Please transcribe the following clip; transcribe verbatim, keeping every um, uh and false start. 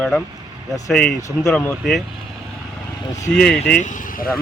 Madam, S I Sundaramoorthy, C I D.